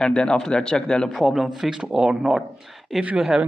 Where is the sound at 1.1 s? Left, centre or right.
Centre.